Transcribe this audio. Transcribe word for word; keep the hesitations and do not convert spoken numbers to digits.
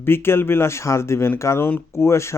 বিকেলবেলা সার দিবেন, কারণ কুয়াশা।